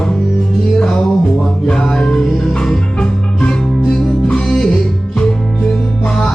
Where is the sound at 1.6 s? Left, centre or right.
Centre.